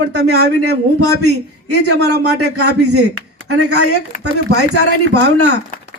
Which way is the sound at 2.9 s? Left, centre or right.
Right.